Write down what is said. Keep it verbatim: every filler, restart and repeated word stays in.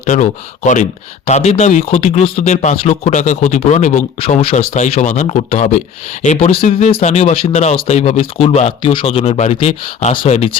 করেন। তাদের দাবি, ক্ষতিগ্রস্তদের পাঁচ লক্ষ টাকা ক্ষতিপূরণ এবং সমস্যার স্থায়ী সমাধান করতে হবে। এই পরিস্থিতিতে স্থানীয় বাসিন্দারা অস্থায়ীভাবে স্কুল বা আত্মীয় স্বজনের বাড়িতে আশ্রয় নিচ্ছে।